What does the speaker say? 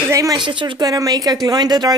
Today my sister's gonna make a glow-in-the-dark.